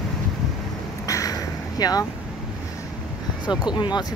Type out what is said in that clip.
Ja. So, gucken wir mal, was hier.